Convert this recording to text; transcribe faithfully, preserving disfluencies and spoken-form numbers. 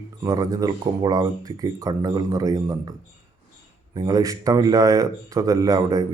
നിറഞ്ഞു നിൽക്കുമ്പോൾ ആ വ്യക്തിക്ക് കണ്ണുകൾ നിറയുന്നുണ്ട്. നിങ്ങളെ ഇഷ്ടമില്ലാത്തതല്ല അവിടെ.